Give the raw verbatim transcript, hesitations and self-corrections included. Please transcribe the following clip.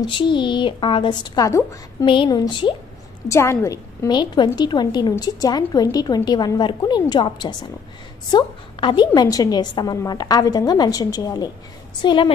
నుంచి ఆగస్ట్ కాదు, మే నుంచి జనవరి, May twenty twenty నుంచి Jan twenty twenty one వరకు నేను జాబ్ చేశాను. సో అది మెన్షన్ చేస్తామన్నమాట. ఆ విధంగా మెన్షన్ చేయాలి. సో ఇలా.